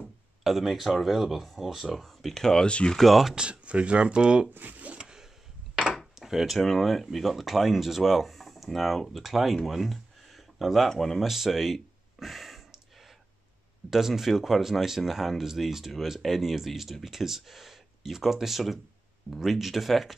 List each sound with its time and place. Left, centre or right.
0.4 s speech: centre
2.0 s speech: centre
2.6 s speech: left
3.0 s speech: centre
3.3 s speech: right
4.6 s speech: right
4.9 s a sound: centre
6.1 s speech: centre
9.7 s a sound: centre
10.9 s speech: centre
11.2 s a sound: centre
13.8 s speech: centre